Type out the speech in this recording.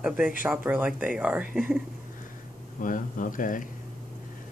A big shopper like they are. Well, okay.